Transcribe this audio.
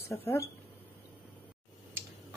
Sefer.